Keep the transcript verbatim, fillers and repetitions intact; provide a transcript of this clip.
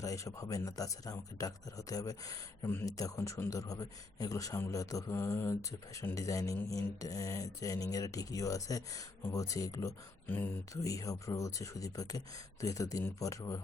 এসব হবে না, তাছাড়া আমাকে ডাক্তার হতে হবে। তখন সুন্দরভাবে এগুলো সামলে তো যে ফ্যাশন ডিজাইনিং ডিজাইনিংয়ের ডিগ্রিও আছে। বলছে এগুলো তুই অভ্র বলছে সুদীপাকে, তুই এতদিন পর।